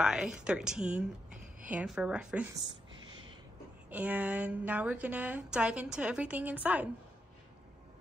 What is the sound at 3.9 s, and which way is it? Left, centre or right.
A woman's voice, centre.